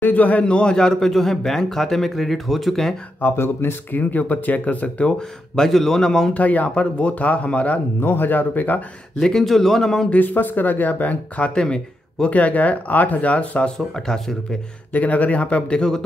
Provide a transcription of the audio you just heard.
जो है 9,000 रुपये जो है बैंक खाते में क्रेडिट हो चुके हैं। आप लोग अपनी स्क्रीन के ऊपर चेक कर सकते हो। भाई जो लोन अमाउंट था यहाँ पर वो था हमारा 9,000 रुपये का, लेकिन जो loan amount disburse करा गया बैंक खाते में वो क्या गया है 8,788 रुपये। लेकिन अगर यहाँ पे आप देखोगे तो।